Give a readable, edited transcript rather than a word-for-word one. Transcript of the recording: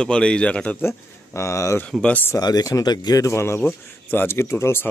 পারে এই জায়গাটাতে। আর বাস, আর এখানে একটা গেট বানাবো। তো আজকে টোটাল।